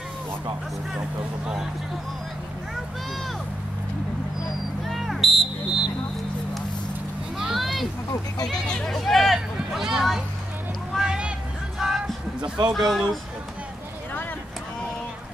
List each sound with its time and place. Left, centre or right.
4.8 s a sound: centre
7.3 s a sound: centre
8.5 s speech: centre
11.0 s vehicle: centre
11.8 s music: centre
12.4 s speech: right
12.7 s speech: centre